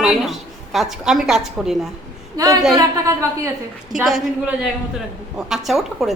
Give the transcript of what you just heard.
মানুষ কাজ, আমি কাজ করি না। না, তোর একটা কাজ বাকি আছে, ডাস্টবিন গুলো জায়গা মতো রাখবি। ও আচ্ছা, ওটা করে।